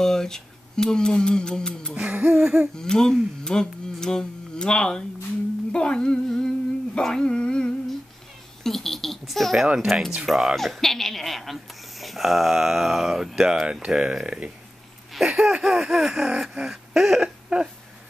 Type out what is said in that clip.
Much. Boing, boing. It's the Valentine's frog. Oh, Dante.